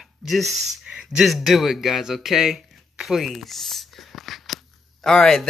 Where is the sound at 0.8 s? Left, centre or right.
Centre.